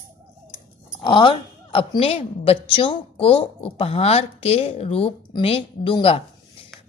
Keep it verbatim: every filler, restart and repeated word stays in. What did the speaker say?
और अपने बच्चों को उपहार के रूप में दूंगा।